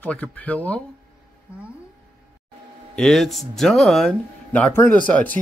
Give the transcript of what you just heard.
Like a pillow? It's done. Now I printed this out of